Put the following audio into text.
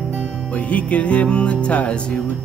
Well, he could hypnotize you with